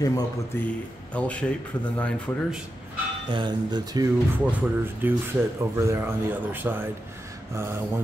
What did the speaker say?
Came up with the L shape for the 9-footers, and the 2 4-footers do fit over there on the other side. One